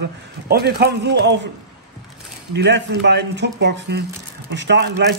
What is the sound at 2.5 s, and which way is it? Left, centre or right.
A man's voice, right.